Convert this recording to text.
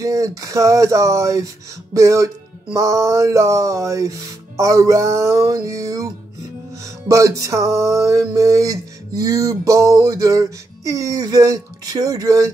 'Cause I've built my life around you. But time made you bolder, even children.